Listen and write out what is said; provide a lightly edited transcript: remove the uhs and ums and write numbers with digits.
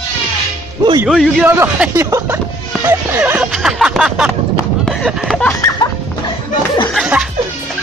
Uy, uy, yung ginagawa niyo!